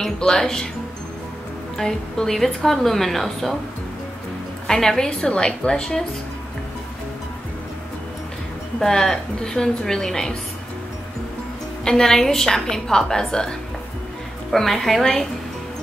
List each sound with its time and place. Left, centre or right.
0.0 s a woman's voice: centre
1.8 s a woman's voice: centre
4.6 s a woman's voice: centre
5.2 s a woman's voice: left
8.7 s a woman's voice: centre
11.8 s a woman's voice: centre